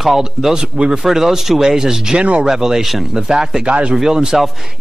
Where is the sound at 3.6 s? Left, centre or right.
Right.